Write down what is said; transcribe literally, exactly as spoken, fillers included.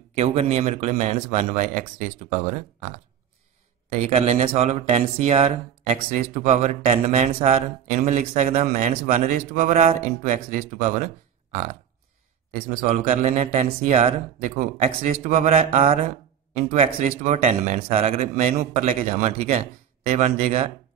Q کرنی ہے میرے کولے minus one by x raise to power r۔ تاں ایہہ کر لیندے ہاں solve. ten C r x raise to power ten minus r, ایہنوں میں لکھ سکدا minus one raise to power r into x raise to power r۔ تے اس نوں solve کر لیندے ہاں۔ ٹین سی آر، دیکھو، x raise to power r into x raise to power ten minus r۔ اگر میں ایہنوں اپر لے کے جاواں، ٹھیک ہے، تے ایہہ بن جائے گا۔